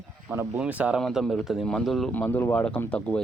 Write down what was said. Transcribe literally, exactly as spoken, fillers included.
మన భూమి సారవంతం పెరుగుతుంది. మందులు మందులు వాడకం తక్కువ.